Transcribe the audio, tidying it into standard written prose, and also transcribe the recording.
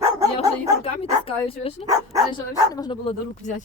Я вже їх руками таскаю, чуєш? Раніше взагалі не можна було до рук взяти.